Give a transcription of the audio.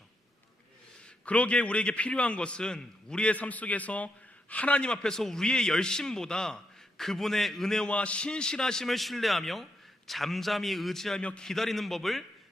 그러기에 우리에게 필요한 것은 우리의 삶 속에서 하나님 앞에서 우리의 열심보다 그분의 은혜와 신실하심을 신뢰하며 잠잠히 의지하며 기다리는 법을